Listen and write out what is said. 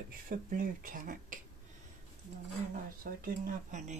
For Blu Tack, and I realised I didn't have any.